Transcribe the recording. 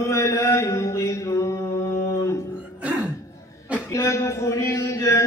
ولا ينقذون. ادخل الجنة.